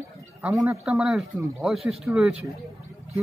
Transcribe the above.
এমন একটা মানে ভয় সৃষ্টি রয়েছে।